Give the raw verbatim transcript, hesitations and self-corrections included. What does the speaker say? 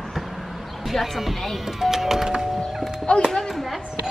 You got some name. Oh, you have a mess?